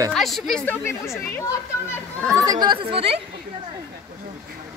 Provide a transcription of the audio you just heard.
Až vystoupím, můžu jít? Co tak bylo z vody?